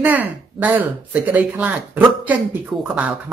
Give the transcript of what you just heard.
ណាដែលសេចក្តីខ្លាចរត់ចេញពីខួរក្បាល។